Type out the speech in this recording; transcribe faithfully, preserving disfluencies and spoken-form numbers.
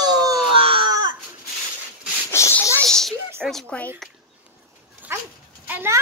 And I spear someone. Earthquake. I'm, and now.